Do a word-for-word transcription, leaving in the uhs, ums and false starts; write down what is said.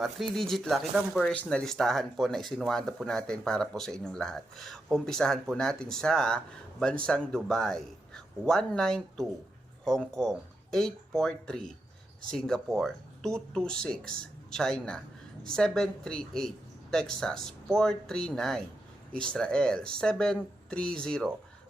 three-digit lucky numbers na listahan po na isinuwada po natin para po sa inyong lahat. Umpisahan po natin sa bansang Dubai, one nine two, Hong Kong, eight four three, Singapore, two two six, China, seven three eight, Texas, four three nine, Israel, seven three zero,